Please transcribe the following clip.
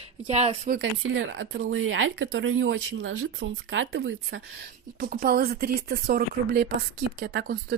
Я свой консилер от L'Oreal, который не очень ложится, он скатывается, покупала за 340 рублей по скидке, а так он стоит.